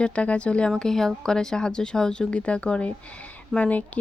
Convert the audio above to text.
টাকা চলে আমাকে হেল্প করে, সাহায্য সহযোগিতা করে, মানে কি।